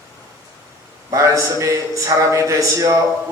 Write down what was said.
말씀이 사람이 되시어.